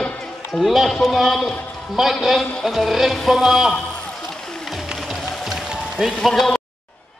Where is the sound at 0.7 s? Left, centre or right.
Centre.